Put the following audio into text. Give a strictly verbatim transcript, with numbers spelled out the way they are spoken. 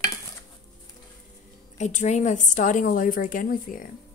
I dream of starting all over again with you.